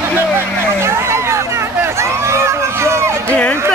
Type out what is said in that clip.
Mi gente.